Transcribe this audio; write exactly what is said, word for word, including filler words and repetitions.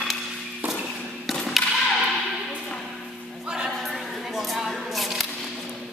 Whatever. Nice job.